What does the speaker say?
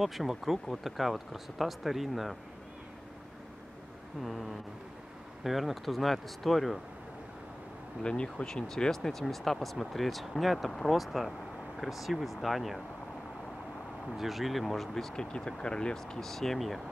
В общем, вокруг вот такая вот красота старинная. Наверное, кто знает историю, для них очень интересно эти места посмотреть. У меня это просто красивые здания, где жили, может быть, какие-то королевские семьи.